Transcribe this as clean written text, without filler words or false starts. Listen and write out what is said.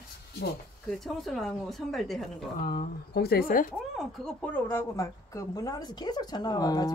뭐? 그 정순왕후 선발대 하는 거. 아, 거기서 했어요? 그거 보러 오라고 막 그 문화원에서 계속 전화 와가지고.